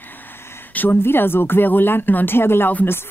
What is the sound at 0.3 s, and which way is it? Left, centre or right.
Speech, left.